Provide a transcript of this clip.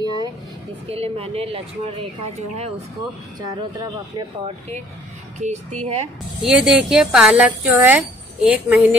आए। इसके लिए मैंने लक्ष्मण रेखा जो है उसको चारों तरफ अपने पॉट के खींचती है। ये देखिए पालक जो है एक महीने।